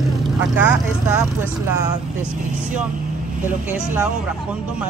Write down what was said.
Acá está pues la descripción de lo que es la obra Fondo.